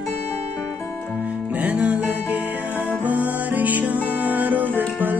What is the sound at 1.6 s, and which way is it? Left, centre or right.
Music, right.